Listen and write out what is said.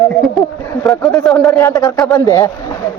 ಪ್ರಕೃತಿ ಸೌಂದರ್ಯ ಅಂತ ಕರ್ಕ ಬಂದೆ.